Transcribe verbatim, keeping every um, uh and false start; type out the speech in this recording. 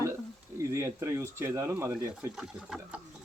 ഇത് എത്ര യൂസ് ചെയ്താലും അതിന്റെ എഫക്റ്റ് കിട്ടത്തില്ല.